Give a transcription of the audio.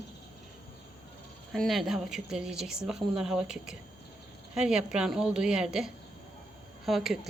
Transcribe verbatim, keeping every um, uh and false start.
Hani nerede hava kökleri diyeceksiniz. Bakın bunlar hava kökü. Her yaprağın olduğu yerde hava kökleri.